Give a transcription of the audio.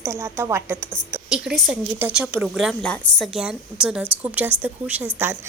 त्याला आता वाटत असतं. इकडे संगीताच्या प्रोग्रामला सगळ्यांजणच खूप जास्त खुश असतात.